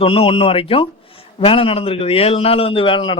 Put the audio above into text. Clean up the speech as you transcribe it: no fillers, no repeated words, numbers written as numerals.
1 வரைக்கும் வேலை நடந்திருக்குது. 7 நாள் வந்து வேலை.